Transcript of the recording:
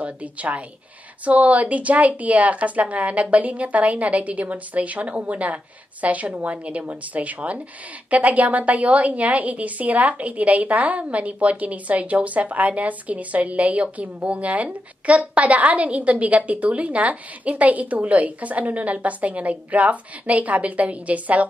Dijay. So, dijay ti kasla nga nagbalin nga taray na daytoy demonstration umuna session 1 nga demonstration. Ket agyaman tayo inya iti sirak iti dayta manipod kini Sir Joseph Anas, kini Sir Leo Kimbungan. Ket padaanan inton bigat ti tuloy na intay ituloy kas ano no nalpas tay nga nag-graph na ikabil tayo ijay cell.